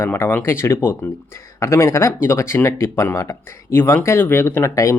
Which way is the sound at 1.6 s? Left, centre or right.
Left.